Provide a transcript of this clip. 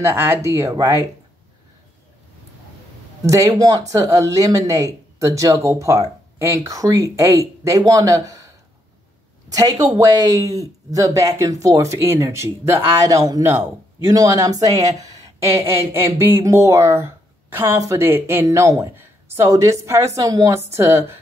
The idea, right? They want to eliminate the juggle part and create. They want to take away the back and forth energy, the I don't know. You know what I'm saying? And be more confident in knowing. So this person wants to